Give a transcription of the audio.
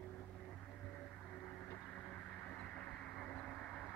(no speech)